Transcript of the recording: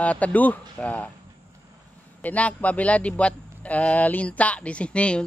Teduh. Nah, enak apabila dibuat lincak di sini.